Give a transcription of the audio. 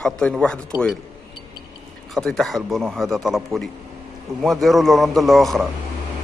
حاطين واحد طويل خاطي تاعها ال boulon هذا تاع la poulie، وما داروا له rondelle أخرى.